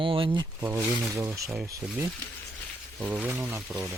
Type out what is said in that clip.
Половину залишаю собі, половину на продаж.